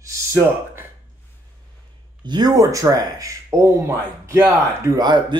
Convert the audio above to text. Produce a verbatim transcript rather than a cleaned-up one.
Suck. You are trash. Oh my God, dude. I this.